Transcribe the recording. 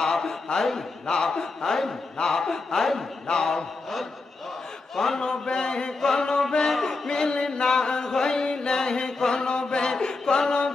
আল্লাহ আল্লাহ আল্লাহ। কলবে কলবে মিল না হইলে, কলবে কলবে।